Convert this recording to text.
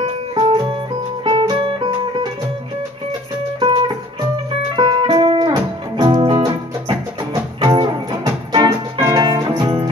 (no speech)